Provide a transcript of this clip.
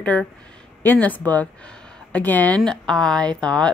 In this book, again, I thought